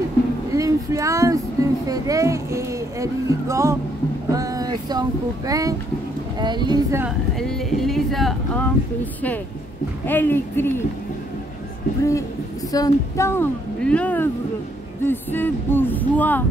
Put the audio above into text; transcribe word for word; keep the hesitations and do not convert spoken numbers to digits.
L'influence de Ferré et Rigaud, euh, son copain, euh, les a, les a empêchés. Elle écrit, sentant l'œuvre de ce bourgeois.